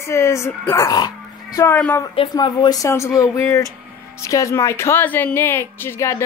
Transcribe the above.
This is sorry if my voice sounds a little weird. It's because my cousin Nick just got done.